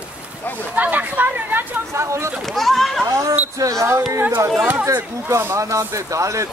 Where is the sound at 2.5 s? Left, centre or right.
Centre.